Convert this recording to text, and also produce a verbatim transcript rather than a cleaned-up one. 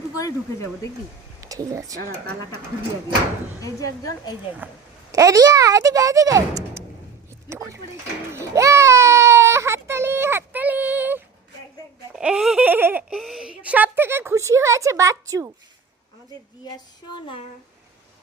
করে ঢুকে যাবো, দেখবি। ঠিক আছে। দাঁড়া, তালাটা খুলি আগে। এই যে একজন, এই যে একজন। এরিয়া, এদিকে এদিকে। এ হাততালি হাততালি। সব থেকে খুশি হয়েছে বাচ্চু। আমাদের রিয়া সোনা।